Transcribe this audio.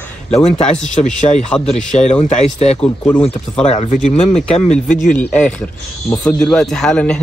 لو انت عايز تشرب الشاي حضر الشاي، لو انت عايز تاكل كل وانت بتتفرج على الفيديو. المهم كمل الفيديو للآخر. المفروض دلوقتي حالا ان إحنا.